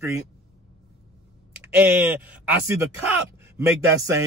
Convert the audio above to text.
Street, and I see the cop make that same